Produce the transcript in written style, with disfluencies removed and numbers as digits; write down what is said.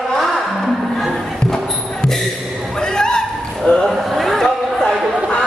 นะ เออ ก็มึงใส่ถุงเท้า